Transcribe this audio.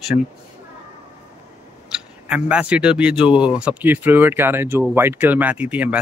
Ambassador भी है जो सबकी फेवरेट कार है, जो वाइट कलर में आती थी।